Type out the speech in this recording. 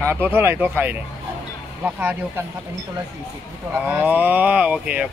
ตัวเท่าไหร่ตัวไข่เนี่ย ราคาเดียวกันครับ อันนี้ตัวละ40นี่ตัวละ อ๋อ 50 โอเค